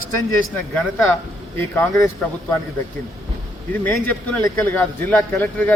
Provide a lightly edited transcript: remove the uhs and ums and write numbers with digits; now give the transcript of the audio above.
నష్టం చేసిన ఘనత ఈ కాంగ్రెస్ ప్రభుత్వానికి దక్కింది. ఇది మేం చెప్తున్న లెక్కలు కాదు, జిల్లా కలెక్టర్ గారు.